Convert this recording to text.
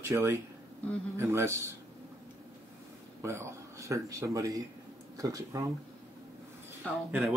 Chili, unless, well, certain somebody cooks it wrong. Oh. And I